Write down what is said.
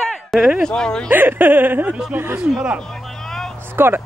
Sorry. Who's got this cut up? Scott it.